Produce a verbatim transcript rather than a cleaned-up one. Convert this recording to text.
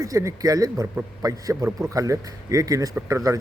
त्यांनी केलेत भरपूर पैसे, भरपूर खाल्लेत. एक इन्स्पेक्टर.